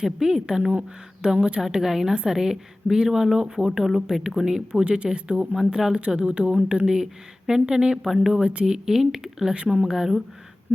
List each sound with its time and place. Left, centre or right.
0.0 s a woman's voice: centre
0.6 s speech: right
1.2 s speech: right
1.8 s a woman's voice: centre
8.7 s a woman's voice: centre